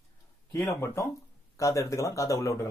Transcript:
கீழே மட்டும் காற்றை எடுத்துக்கலாம், காற்றை உள்ள விட்டுக்கலாம்.